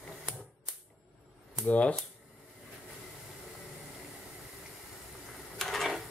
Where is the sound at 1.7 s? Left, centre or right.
Left.